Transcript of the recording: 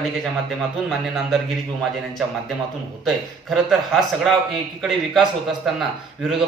पालिकेच्या माध्यमातून मान्य नामदार गिरीश महाजन यांच्या माध्यमातून होतंय. खरं तर हा सगळा एकीकडे विकास होत असताना विरोधक.